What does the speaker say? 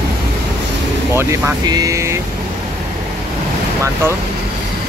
Bodi masih mantul.